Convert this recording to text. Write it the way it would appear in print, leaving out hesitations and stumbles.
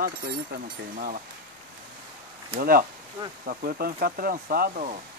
Coisinha pra não queimar lá. Viu, Léo? Só coisa pra não ficar trançado, ó.